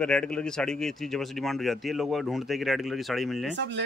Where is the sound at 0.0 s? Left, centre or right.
Centre.